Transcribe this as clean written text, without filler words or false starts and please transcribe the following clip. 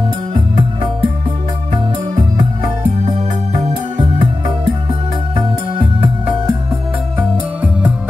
(no speech)